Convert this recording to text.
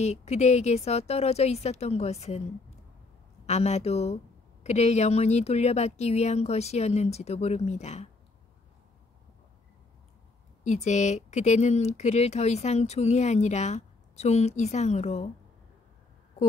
그대에게서 떨어져 있었던 것은 아마도 그를 영원히 돌려받기 위한 것이었는지도 모릅니다. 이제 그대는 그를 더 이상 종이 아니라 종 이상으로,